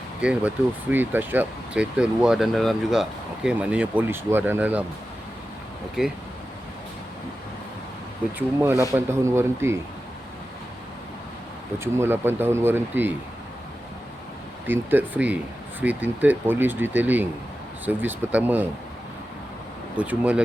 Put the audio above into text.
Okey, lepas tu free touch up kereta luar dan dalam juga. Okey, maknanya polish luar dan dalam. Okey. Percuma 8 tahun warranty. Percuma 8 tahun warranty. Tinted free. Free tinted, polish, detailing. Servis pertama. Percuma.